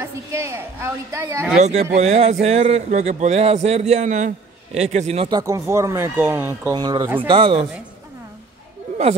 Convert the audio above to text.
Así que ahorita ya. Lo que podés hacer, Diana, es que si no estás conforme con los resultados, vas a